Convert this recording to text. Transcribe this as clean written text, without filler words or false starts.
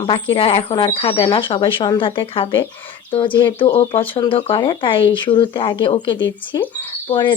বাকিরা এখন আর খাবে না, সবাই সন্ধ্যাতে খাবে। তো যেহেতু ও পছন্দ করে তাই শুরুতে আগে ওকে দিচ্ছি, পরে।